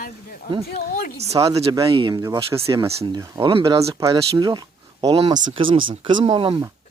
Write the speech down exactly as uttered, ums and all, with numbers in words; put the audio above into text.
Harbiden atıyor o gidiyor. Sadece ben yiyeyim diyor. Başkası yemesin diyor. Oğlum birazcık paylaşımcı ol. Oğlan mısın kız mısın? Kız mı oğlan mı?